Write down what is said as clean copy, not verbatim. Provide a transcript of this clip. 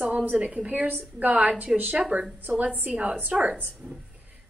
Psalms, and it compares God to a shepherd. So let's see how it starts.